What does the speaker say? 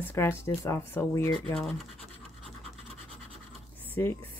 Scratch this off so weird, y'all. 6.